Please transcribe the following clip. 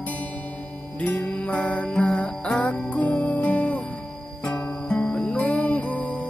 Di mana aku menunggu.